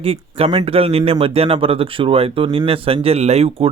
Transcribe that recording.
ಈ ಕಮೆಂಟ್ಗಳು ನಿನ್ನೆ ಮಧ್ಯಾಹ್ನ ಬರೋದಕ್ಕೆ ಶುರುವಾಯಿತು. ನಿನ್ನೆ ಸಂಜೆ ಲೈವ್ ಕೂಡ.